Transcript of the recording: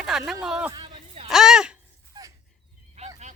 ตอนนั่งโม เออ